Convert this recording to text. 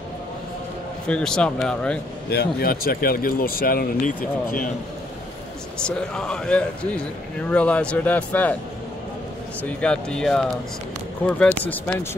Figure something out, right? Yeah, you gotta check out and get a little shot underneath if you can. So, oh yeah, geez, I didn't realize they're that fat. So you got the Corvette suspension.